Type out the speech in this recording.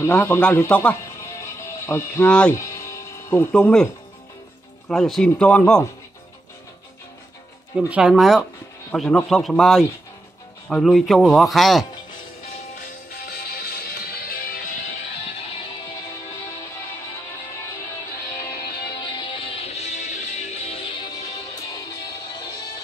ណាកុំដាក់លីតុកឲ្យឆ្ងាយគង់ទុំទេខ្លាចស៊ីមិនតាន់ផងខ្ញុំសែនមកឲ្យសនុកសុខសប្បាយឲ្យលុយចូលរាល់ខែ។